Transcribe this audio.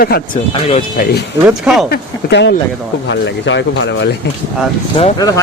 খাচ্ছ? আমি রোজ খাই। রোজ খাও তো কেমন লাগে তোমার? খুব ভালো লাগে, সবাই খুব ভালো বলে। আচ্ছা।